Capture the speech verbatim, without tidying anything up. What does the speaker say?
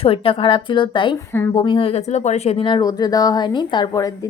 শরীরটা খারাপ ছিল তাই বমি হয়ে গেছিলো, পরে সেদিন আর রোদ্রে দেওয়া হয়নি। তারপরের দিন।